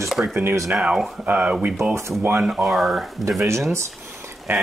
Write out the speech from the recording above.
Just break the news now. We both won our divisions.